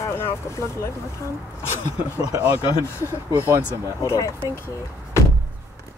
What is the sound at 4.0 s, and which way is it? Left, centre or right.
Speech, left.